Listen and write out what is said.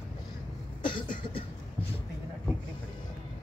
چھٹی وی نا ٹھیکری پھڑی۔